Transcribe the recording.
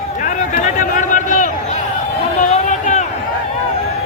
ಯಾರು ಗಲಾಟೆ ಮಾಡಬಾರ್ದು. ನಮ್ಮ ಹೋರಾಟ.